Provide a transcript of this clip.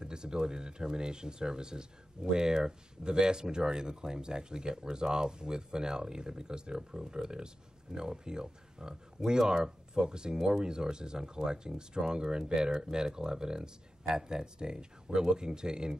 The Disability Determination Services, where the vast majority of the claims actually get resolved with finality, either because they're approved or there's no appeal. We are focusing more resources on collecting stronger and better medical evidence at that stage. We're looking to